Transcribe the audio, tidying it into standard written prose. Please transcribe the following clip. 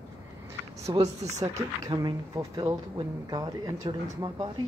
So was the second coming fulfilled when God entered into my body?